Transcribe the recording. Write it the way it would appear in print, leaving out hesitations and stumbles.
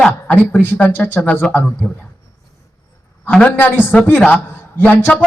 आणि प्रेषितांच्या चरणाजवळ आणून ठेवल्या. अनन्या आणि सफीरा यांच्या पण.